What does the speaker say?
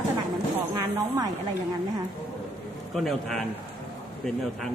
กษณะเหมือนของานน้องใหม่อะไรอย่างนั้นไหมคะ ก็แนวทาง เป็นแนวทาง